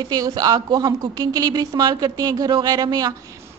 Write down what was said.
से उस आग को हम कुकिंग के लिए भी इस्तेमाल करते हैं घरों वगैरह में।